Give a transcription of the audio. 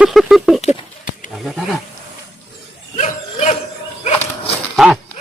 Ha?